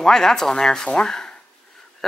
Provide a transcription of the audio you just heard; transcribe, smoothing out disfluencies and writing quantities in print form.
Why that's on there for.